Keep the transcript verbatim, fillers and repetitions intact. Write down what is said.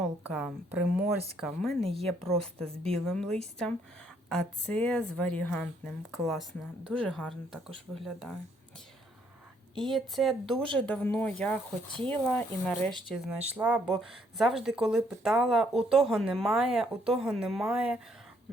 Приморська. В мене є просто з білим листям, а це з варігантним. Класно, дуже гарно також виглядає. І це дуже давно я хотіла і нарешті знайшла, бо завжди, коли питала, у того немає, у того немає.